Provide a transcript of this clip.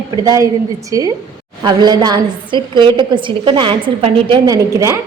இப்படி தான் இருந்துச்சு. அவ்வளோதான். அந்த சிஸ்டர் கேட்ட கொஸ்டினுக்கு நான் ஆன்சர் பண்ணிட்டேன்னு நினைக்கிறேன்.